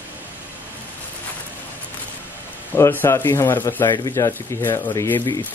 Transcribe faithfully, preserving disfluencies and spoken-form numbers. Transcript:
और साथ ही हमारे पास लाइट भी जा चुकी है और ये भी।